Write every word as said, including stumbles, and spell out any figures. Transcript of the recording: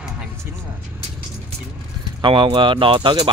hai mươi chín rồi. Không không, đo tới cái.